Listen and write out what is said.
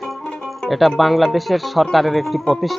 এটা বাংলাদেশের সরকারের একটি প্রতিষ্ঠান।